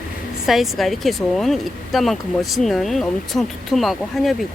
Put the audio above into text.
사이즈가 이렇게 좋은 이따만큼 멋있는 엄청 두툼하고 한엽이고.